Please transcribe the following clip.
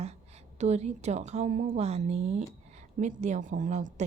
ตัวที่เจาะเข้าเมื่อวานนี้ เม็ดเดียวของเราแต